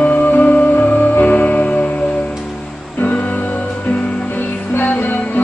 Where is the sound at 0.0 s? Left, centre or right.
Left.